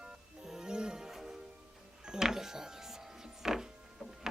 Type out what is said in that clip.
알겠어, 알겠어, 알겠어.